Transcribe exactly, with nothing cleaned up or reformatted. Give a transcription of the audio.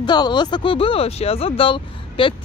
Дал. У вас такое было вообще? Азат дал пять.